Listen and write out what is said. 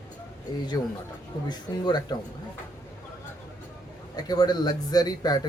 এই যে ওড়নাটা খুবই সুন্দর একটা ওড়না, হ্যাঁ, একেবারে লাক্সারি প্যাটার্ন।